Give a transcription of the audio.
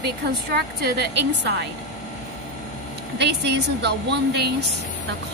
Be constructed inside. This is the windings, the